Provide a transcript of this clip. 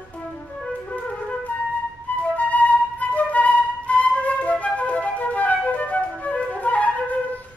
(no speech)